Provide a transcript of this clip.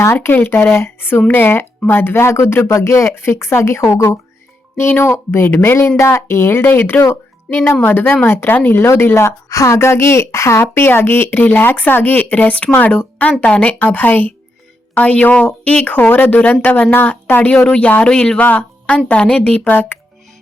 ಯಾರು ಕೇಳ್ತಾರೆ? ಸುಮ್ಮನೆ ಮದ್ವೆ ಆಗೋದ್ರ ಬಗ್ಗೆ ಫಿಕ್ಸ್ ಆಗಿ ಹೋಗು. ನೀನು ಬೆಡ್ ಮೇಲಿಂದ ಏಳ್ದೇ ಇದ್ರೂ ನಿನ್ನ ಮದುವೆ ಮಾತ್ರ ನಿಲ್ಲೋದಿಲ್ಲ. ಹಾಗಾಗಿ ಹ್ಯಾಪಿಯಾಗಿ ರಿಲ್ಯಾಕ್ಸ್ ಆಗಿ ರೆಸ್ಟ್ ಮಾಡು ಅಂತಾನೆ ಅಭಯ್. ಅಯ್ಯೋ, ಈ ಘೋರ ದುರಂತವನ್ನ ತಡೆಯೋರು ಯಾರೂ ಇಲ್ವಾ ಅಂತಾನೆ ದೀಪಕ್.